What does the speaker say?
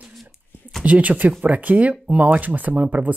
Gente, eu fico por aqui. Uma ótima semana para vocês.